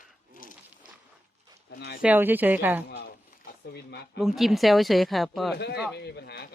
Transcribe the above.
ทนาย แซวเฉยๆค่ะ ของเราอัศวินมา ลุงจิมแซวเฉยๆค่ะพ่อ ไม่มีปัญหา